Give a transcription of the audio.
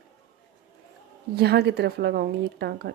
यहाँ की तरफ लगाऊंगी एक टाँका।